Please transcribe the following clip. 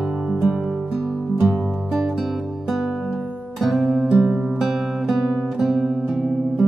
(no speech)